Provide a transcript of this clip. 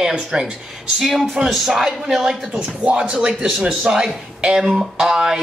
Hamstrings. See them from the side when they're like that? Those quads are like this on the side. M-I.